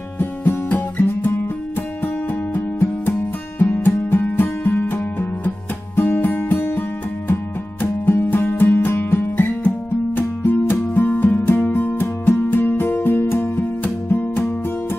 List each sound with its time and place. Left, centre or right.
0.2 s music: left
2.5 s music: left
7.8 s music: left